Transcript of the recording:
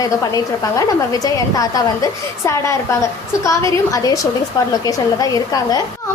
ஏதோ பண்ணிட்டு இருப்பாங்க. நம்ம விஜய் அண்ட் தாத்தா வந்து சேடாக இருப்பாங்க. ஸோ காவேரியும் அதே ஷூட்டிங் ஸ்பாட் லொக்கேஷனில் தான் இருக்காங்க.